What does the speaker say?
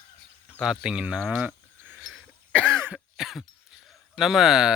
பார்த்தீங்கன்னா நம்ம